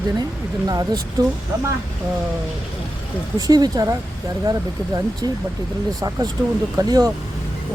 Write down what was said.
ಇದ್ದೀನಿ. ಇದನ್ನು ಆದಷ್ಟು ಖುಷಿ ವಿಚಾರ, ಯಾರಿಗಾರ ಬೇಕಿದ್ರೆ ಹಂಚಿ. ಬಟ್ ಇದರಲ್ಲಿ ಸಾಕಷ್ಟು ಒಂದು ಕಲಿಯೋ.